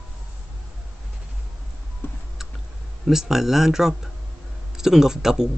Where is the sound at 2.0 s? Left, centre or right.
Left.